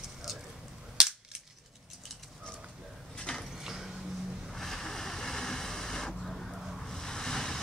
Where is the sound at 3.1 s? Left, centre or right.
Centre.